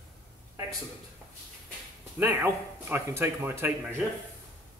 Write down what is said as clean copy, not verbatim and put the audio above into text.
Excellent. Now I can take my tape measure.